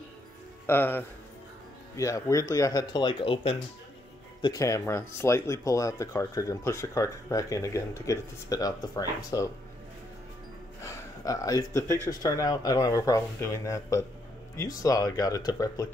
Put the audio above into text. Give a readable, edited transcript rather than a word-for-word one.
Yeah, weirdly I had to like open the camera, slightly pull out the cartridge, and push the cartridge back in again to get it to spit out the frame. So if the pictures turn out, I don't have a problem doing that, but you saw I got it to replicate.